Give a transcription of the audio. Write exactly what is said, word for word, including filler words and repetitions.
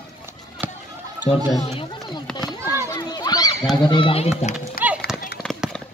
Torses. Ayoko na magtayo. Gago na Evangelista.